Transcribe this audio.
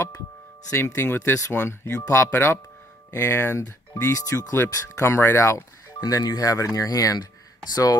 Same thing with this one. You pop it up and these two clips come right out, and then you have it in your hand. So